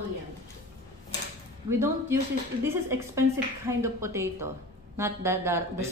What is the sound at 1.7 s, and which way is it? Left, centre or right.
A woman's voice, centre.